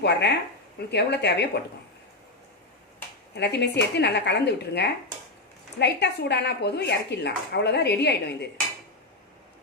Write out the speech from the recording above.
போடுறேன். உங்களுக்கு எவ்வளோ தேவையோ போட்டுக்கோங்க. எல்லாத்தையுமே சேர்த்து நல்லா கலந்து விட்டுருங்க. லைட்டாக சூடானா போதும், இறக்கிடலாம். அவ்வளோதான், ரெடி ஆகிடும் இது.